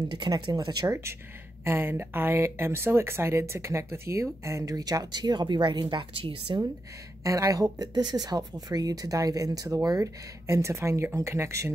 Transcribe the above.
Connecting with a church. And I am so excited to connect with you and reach out to you. I'll be writing back to you soon. And I hope that this is helpful for you to dive into the Word and to find your own connection.